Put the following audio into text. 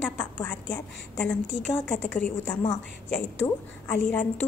Dapat perhatian dalam tiga kategori utama, iaitu aliran.